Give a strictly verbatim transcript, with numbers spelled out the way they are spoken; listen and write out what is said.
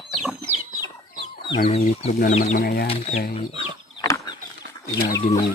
Nangingitlog na naman mga yan kay lagi nang.